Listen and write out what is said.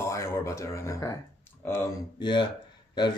I ain't worried about that right now. Okay. Yeah. Got to.